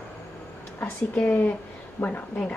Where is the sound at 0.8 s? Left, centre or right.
Left.